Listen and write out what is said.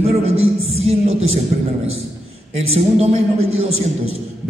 Primero vendí 100 lotes el primer mes. El segundo mes no vendí 200.